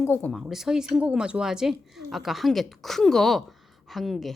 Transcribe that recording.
생고구마. 우리 서희 생고구마 좋아하지? 아까 한 개 큰 거 한 개.